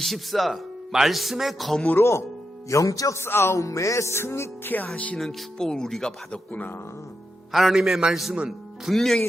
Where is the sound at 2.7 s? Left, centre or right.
Left.